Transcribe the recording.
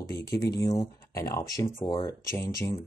Be giving you an option for changing.